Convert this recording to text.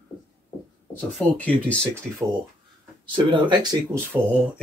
So 4 cubed is 64. So we know x equals 4